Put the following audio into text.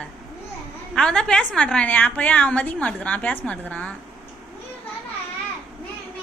அவன் தான் பேச மாட்றானே, அப்ப ஏன் அவன் மதிக்க மாட்டேங்கிறான், பேச மாட்டேங்கிறான்?